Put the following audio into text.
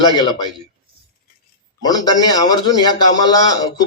गेला पाहिजे. म्हणून त्यांनी आवर्जून या कामाला खूप.